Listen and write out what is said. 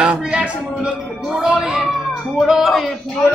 Reaction we were looking for. Pour it all in. Pour it all in. Pour it.